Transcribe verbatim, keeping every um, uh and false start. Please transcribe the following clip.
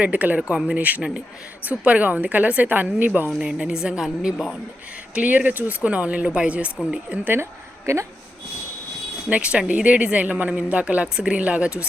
Red colour combination అండి. సూపర్గా ఉంది. కలర్స్ అయితే అన్నీ బాగున్నాయండి, నిజంగా అన్నీ బాగున్నాయి. క్లియర్గా చూసుకుని ఆన్లైన్లో బై చేసుకోండి, ఎంతైనా, ఓకేనా? నెక్స్ట్ అండి, ఇదే డిజైన్లో మనం ఇందాక లక్స్ గ్రీన్ లాగా చూసి.